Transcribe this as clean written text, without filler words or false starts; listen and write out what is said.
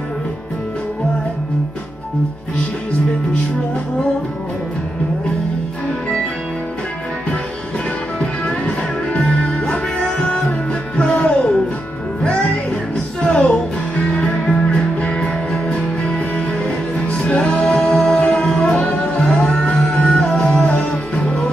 Married me a wife. She's been trouble. Brought me out in the cold, rain and snow. In the snow.